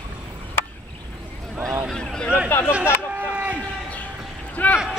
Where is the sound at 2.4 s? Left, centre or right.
Left.